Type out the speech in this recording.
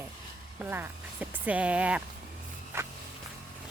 มะระแซ่บๆ